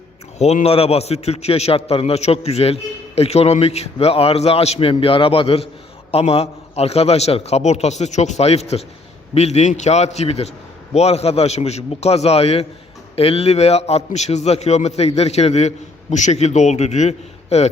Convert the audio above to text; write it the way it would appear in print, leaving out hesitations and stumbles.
Honda arabası Türkiye şartlarında çok güzel, ekonomik ve arıza açmayan bir arabadır. Ama arkadaşlar, kaportası çok zayıftır. Bildiğin kağıt gibidir. Bu arkadaşımız bu kazayı 50 veya 60 hızla kilometre giderken de bu şekilde oldu diyor. Evet.